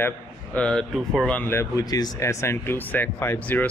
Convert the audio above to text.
Lab 241 lab, which is assigned to SAC 50.